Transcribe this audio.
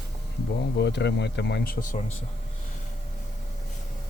Бо ви отримуєте менше сонця.